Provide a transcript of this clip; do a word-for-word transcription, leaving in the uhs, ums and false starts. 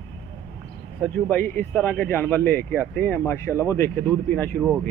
सज्जू भाई इस तरह के जानवर लेके आते हैं माशाल्लाह। वो देखे, दूध पीना शुरू हो गए।